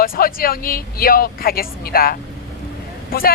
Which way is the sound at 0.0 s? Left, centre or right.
Left.